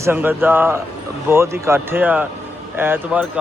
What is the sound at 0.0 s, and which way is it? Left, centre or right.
Speech, centre.